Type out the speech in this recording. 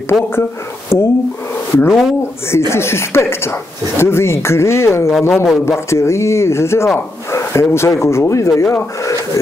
Époque où l'eau était suspecte de véhiculer un grand nombre de bactéries, etc. Et vous savez qu'aujourd'hui, d'ailleurs,